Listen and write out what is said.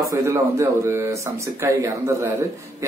இதுல வந்து அவரு சம் சிக்காயி இறந்துடுறாரு.